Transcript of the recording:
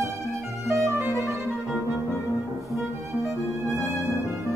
(no speech)